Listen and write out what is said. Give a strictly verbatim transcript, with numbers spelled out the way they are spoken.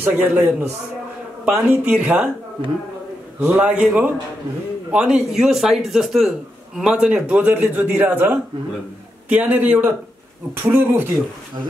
सकेरलाई हेर्नुहोस्, पानी तिर्खा लागेको अनि यो साइड जस्तोमा चाहिँ डोजरले जोतिरहेछ, त्यहाँनिर एउटा ठुलो रुख थियो।